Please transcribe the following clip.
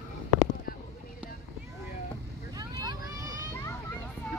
Got what we needed out of Yeah.